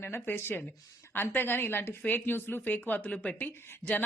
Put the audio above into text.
Face చేయండి. అంతేగాని ఇలాంటి ఫేక్ న్యూస్లు, ఫేక్ వార్తలు పెట్టి జన